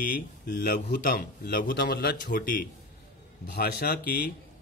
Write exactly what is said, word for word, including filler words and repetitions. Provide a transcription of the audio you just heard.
लघुतम, लघुतम मतलब छोटी, भाषा की।